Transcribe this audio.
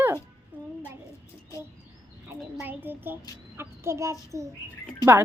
আমি বাড়িতে আটকে যাচ্ছি। বার।